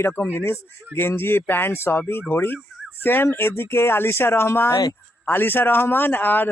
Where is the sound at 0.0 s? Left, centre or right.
Left.